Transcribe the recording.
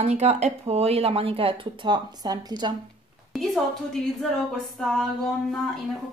Manica e poi la manica è tutta semplice. Di sotto utilizzerò questa gonna in.